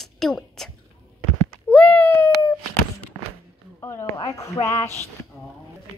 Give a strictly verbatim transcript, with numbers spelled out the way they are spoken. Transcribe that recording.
Do it. Woo! Oh no, I crashed.